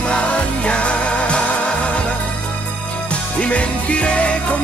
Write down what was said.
Mañana y mentiré con.